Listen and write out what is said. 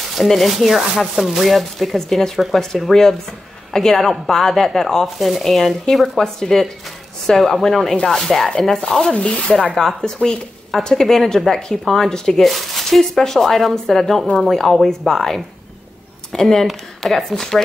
And then in here I have some ribs because Dennis requested ribs. Again, I don't buy that that often, and he requested it, so I went on and got that. And that's all the meat that I got this week. I took advantage of that coupon just to get two special items that I don't normally always buy. And then I got some shredded